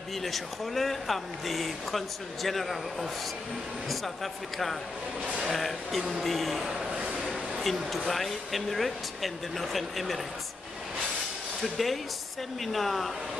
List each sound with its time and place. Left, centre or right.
0.2 s speech: centre
6.9 s vehicle: right
7.6 s speech: centre
11.6 s speech: centre